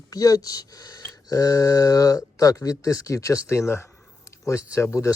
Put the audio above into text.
5. Так, від тисків частина. Ось ця буде.